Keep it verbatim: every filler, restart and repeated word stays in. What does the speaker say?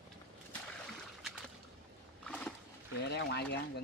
Kìa đeo ngoài kìa.